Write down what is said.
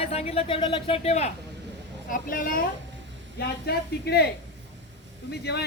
सांगितलं तेवढं लक्षात ठेवा. आपल्याला याच्या तिकडे तुम्ही जेव्हा.